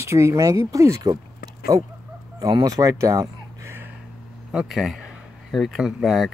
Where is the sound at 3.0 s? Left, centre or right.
Right.